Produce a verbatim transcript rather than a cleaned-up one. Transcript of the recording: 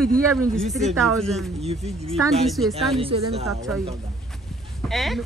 The earring is three thousand. You fit Stand this way, stand this way, let me capture you. Eh?